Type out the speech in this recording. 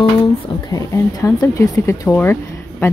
Okay, and tons of Juicy Couture. By